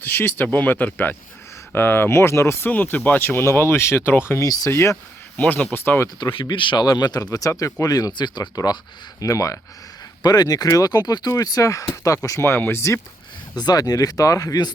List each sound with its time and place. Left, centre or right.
0.0 s speech: left
4.4 s speech: left
4.7 s speech: left
5.4 s speech: left
6.1 s speech: left
9.2 s speech: left
10.2 s speech: left
11.3 s speech: left
12.4 s speech: left
13.6 s speech: left